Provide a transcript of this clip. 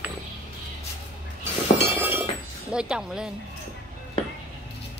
Lửa chồng lên.